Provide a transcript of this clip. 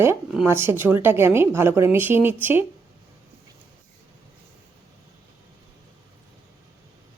মাছের ঝোলটাকে আমি ভালো করে মিশিয়ে নিচ্ছি।